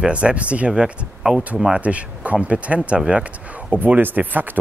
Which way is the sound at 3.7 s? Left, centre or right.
Right.